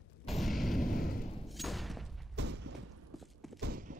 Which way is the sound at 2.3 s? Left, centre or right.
Right.